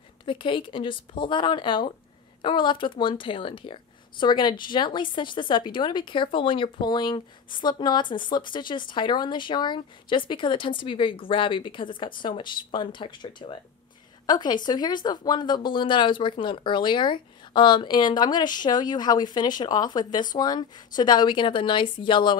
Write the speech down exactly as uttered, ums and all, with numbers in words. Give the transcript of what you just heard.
to the cake and just pull that on out, and we're left with one tail end here. So we're gonna gently cinch this up. You do wanna be careful when you're pulling slip knots and slip stitches tighter on this yarn, just because it tends to be very grabby because it's got so much fun texture to it. Okay, so here's the one of the balloon that I was working on earlier, um, and I'm gonna show you how we finish it off with this one so that way we can have the nice yellow.